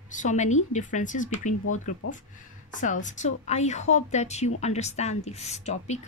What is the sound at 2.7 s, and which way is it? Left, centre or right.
Speech, left.